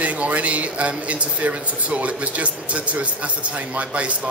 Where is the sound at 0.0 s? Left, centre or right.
Right.